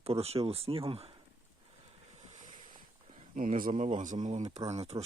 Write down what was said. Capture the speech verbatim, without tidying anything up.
Порошило снігом. Ну, не замело, замело неправильно трошки.